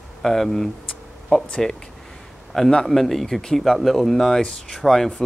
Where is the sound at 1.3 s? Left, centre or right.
Left.